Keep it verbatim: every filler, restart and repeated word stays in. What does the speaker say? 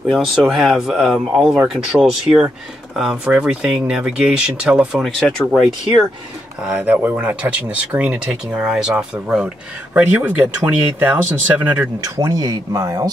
We also have um, all of our controls here um, for everything, navigation, telephone, et cetera right here. Uh, that way we're not touching the screen and taking our eyes off the road. Right here we've got twenty-eight thousand seven hundred twenty-eight miles.